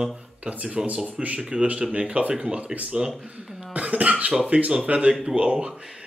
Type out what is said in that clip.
Da hat sie für uns noch Frühstück gerichtet, mir einen Kaffee gemacht extra. Genau. Ich war fix und fertig, du auch.